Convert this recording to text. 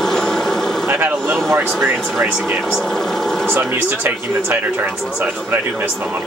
I've had a little more experience in racing games, so I'm used to taking the tighter turns and such, but I do miss them on